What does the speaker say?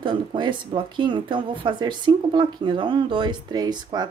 Com esse bloquinho, então, vou fazer 5 bloquinhos, ó, 1, 2, 3, 4,